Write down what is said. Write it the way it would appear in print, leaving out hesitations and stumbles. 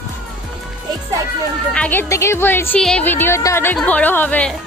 আগের থেকেই বলছি এই ভিডিওটা অনেক বড় হবে।